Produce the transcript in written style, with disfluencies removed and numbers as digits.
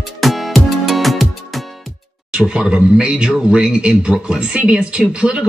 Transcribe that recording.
Were part of a major ring in Brooklyn. CBS 2 political.